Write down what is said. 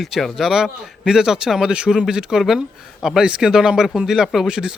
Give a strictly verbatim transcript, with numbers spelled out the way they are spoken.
Chair যারা নিতে চাচ্ছেন, আমাদের শোরুম ভিজিট করবেন। আপনার স্ক্রিনে দেওয়া নাম্বারে ফোন দিলে আপনার অবশ্যই।